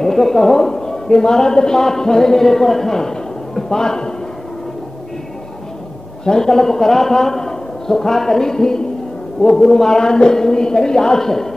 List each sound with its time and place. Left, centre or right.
0.0 s a woman's voice: centre
0.6 s a man's voice: centre
6.2 s a man's voice: left